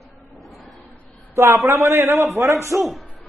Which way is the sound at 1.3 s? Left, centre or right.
Right.